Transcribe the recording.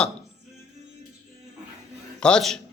Kaç?